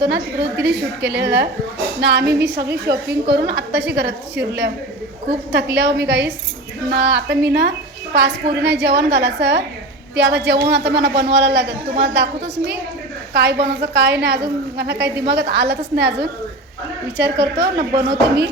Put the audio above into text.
ना तिकडून तिने शूट केलेलं ना. मी सगळी शॉपिंग करून आत्ताशी घरात शिरल्या. खूप थकल्या हो मी गाईस ना. आता मी ना पाच पोरीना जेवण घालायचं, ते आता जेवण आता मला बनवायला लागेल. तुम्हाला दाखवतोच मी काय बनवायचं काय नाही. अजून मला काही दिमागात आलंच नाही अजून. विचार करतो ना बनवतो मी.